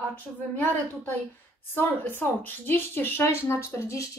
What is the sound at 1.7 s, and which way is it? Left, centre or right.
Speech, left.